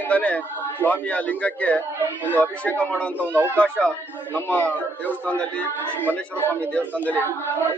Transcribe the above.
ಸ್ವಾಮಿಯ ಲಿಂಗಕ್ಕೆ ಒಂದು ಅಭಿಷೇಕ ಮಾಡುವಂತ ಒಂದು ಅವಕಾಶ ನಮ್ಮ ದೇವಸ್ಥಾನದಲ್ಲಿ, ಶ್ರೀ ಮಲ್ಲೇಶ್ವರ ಸ್ವಾಮಿ ದೇವಸ್ಥಾನದಲ್ಲಿ.